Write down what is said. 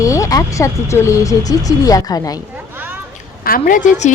একসাথে চলে এসেছি চিড়িয়াখানায়। আমরা যে।